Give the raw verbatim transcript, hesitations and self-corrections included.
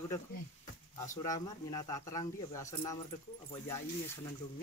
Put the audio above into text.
Daku asuramar nyinata aterang dia asan namar daku abo ya ini sanandung.